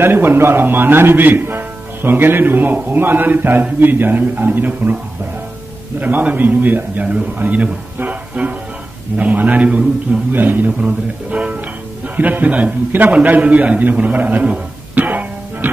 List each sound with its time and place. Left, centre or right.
0.0 s speech: right
5.9 s a man's voice: right
10.3 s speech: right
10.8 s a man's voice: right